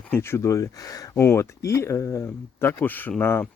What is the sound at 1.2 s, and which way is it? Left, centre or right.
Speech, left.